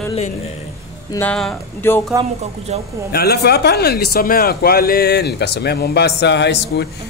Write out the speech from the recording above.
Kaloleni. Na ndio ukamu ukakuja huku Mombasa. Alafu hapana, nilisomea Kwale, nikasomea Mombasa High School.